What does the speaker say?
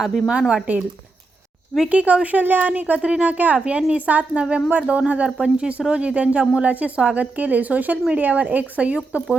अभिमान वाटेल. विकी कौशल्य आणि कतरिना कैफ यांनी 7 नोव्हेंबर 2025 रोजी त्यांच्या मुलाचे स्वागत केले. सोशल मीडियावर एक संयुक्त पोस्ट.